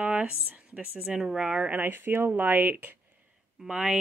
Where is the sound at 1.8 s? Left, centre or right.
Right.